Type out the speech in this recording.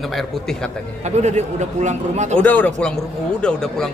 Minum air putih katanya. Tapi udah pulang ke rumah atau? Udah pulang ke rumah, udah pulang.